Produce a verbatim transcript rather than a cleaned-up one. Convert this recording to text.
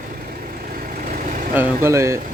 เออก็เลย